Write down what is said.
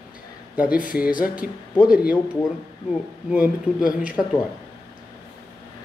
da defesa que poderia opor no âmbito da reivindicatória.